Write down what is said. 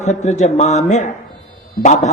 ক্ষেত্রে যে মানে বাধা।